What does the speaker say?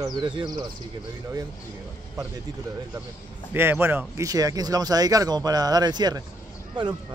Endureciendo, así que me vino bien, así que bueno, parte de título de él también. Bien, bueno, Guille, ¿a quién se lo vamos a dedicar como para dar el cierre? Bueno,